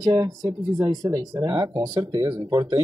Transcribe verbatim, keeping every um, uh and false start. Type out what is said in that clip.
É sempre visar a excelência, né? Ah, com certeza. O importante